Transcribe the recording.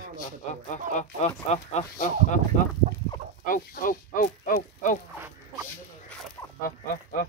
Au, au, au, au, au.